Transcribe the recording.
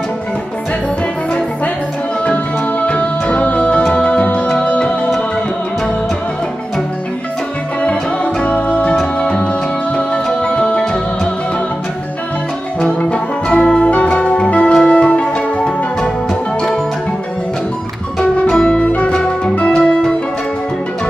Se, se, se, se, so.